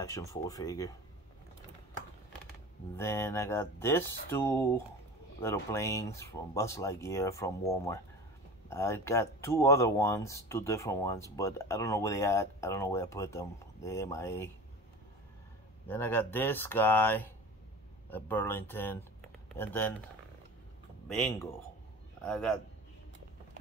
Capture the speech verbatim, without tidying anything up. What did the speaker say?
Action four figure. Then I got this two little planes from Buzz Lightyear from Walmart. I got two other ones, two different ones, but I don't know where they at. I don't know where I put them. They M I A. Then I got this guy at Burlington, and then bingo, I got